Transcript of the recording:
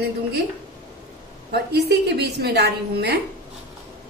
दूंगी। और इसी के बीच में डाल रही हूं मैं।